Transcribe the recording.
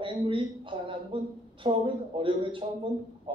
angry, 화난 분, troubled, 어려움에 처한 분,